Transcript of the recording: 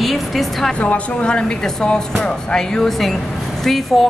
Beef this time. So I'll show you how to make the sauce first. I'm using 3-4